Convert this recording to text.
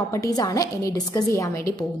Properties ആണ് ഇനി discuss ചെയ്യാൻ വേണ്ടി പോകുന്നത്.